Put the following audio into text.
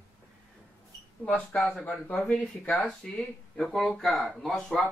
No nosso caso agora, então, é verificar se eu colocar o nosso ar